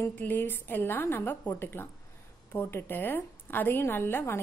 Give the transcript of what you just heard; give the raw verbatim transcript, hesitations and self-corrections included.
Leaves எல்லாம் நம்ம போட்டுக்கலாம். போட்டுட்டு அதையும் நல்லா வண.